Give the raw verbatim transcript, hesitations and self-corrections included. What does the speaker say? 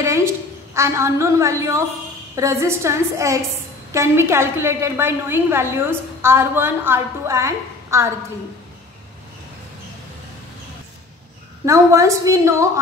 Arranged. An unknown value of resistance X can be calculated by knowing values R one, R two and R three. Now once we know